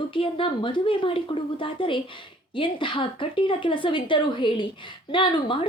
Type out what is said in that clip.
ಹುಡುಗಿಯನ್ನ ಮದುವೆ ಮಾಡಿಕೊಡುವುದಾದರೆ ಎಂತಹ ಕಠಿಣ ಕೆಲಸವಿದ್ದರೂ ಹೇಳಿ, ನಾನು.